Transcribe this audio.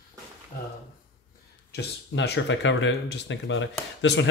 Just not sure if I covered it, I'm just thinking about it. This one